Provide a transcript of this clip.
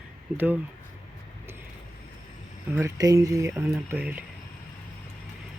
До гортензії Анабель.